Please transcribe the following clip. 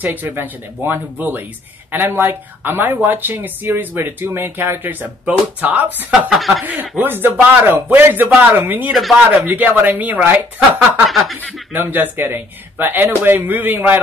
Takes revenge on the one who bullies. And I'm like, am I watching a series where the two main characters are both tops? Who's the bottom? Where's the bottom? We need a bottom. You get what I mean, right? No, I'm just kidding. But anyway, moving right